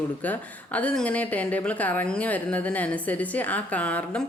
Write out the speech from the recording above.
കൊടുക്കുക. അത് ഇങ്ങനെ ടേൺ ടേബിൾ കറങ്ങി വരുന്നതിനനുസരിച്ച് ആ കാർഡും.